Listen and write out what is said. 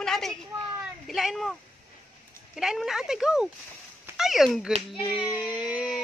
Na, ate. Hilain mo. Hilain mo na, ate. Go! Ay, ang galing!